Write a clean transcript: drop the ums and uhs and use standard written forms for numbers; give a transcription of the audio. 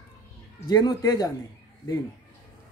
જેનું તે જાણે દેવનું.